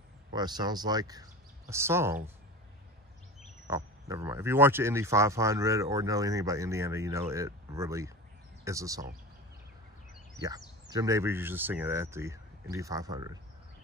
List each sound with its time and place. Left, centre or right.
0.3 s speech: centre
3.6 s speech: centre
10.4 s speech: centre